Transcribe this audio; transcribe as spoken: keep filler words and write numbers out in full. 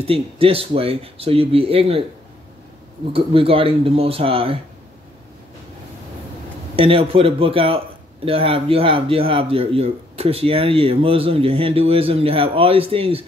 Think this way, so you'll be ignorant regarding the Most High. And they'll put a book out. They'll have you'll have you'll have your, your Christianity, your Muslim, your Hinduism. You have all these things.